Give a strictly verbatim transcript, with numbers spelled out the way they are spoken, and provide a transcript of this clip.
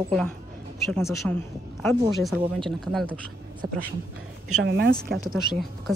Ogóle przegląd zresztą albo już jest, albo będzie na kanale, także zapraszam. Piżamy męskie, ale to też je pokazuję.